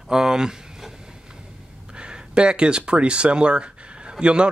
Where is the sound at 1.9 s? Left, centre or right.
Centre.